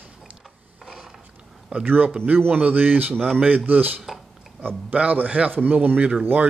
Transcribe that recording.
I drew up a new one of these and I made this about a half a millimeter larger.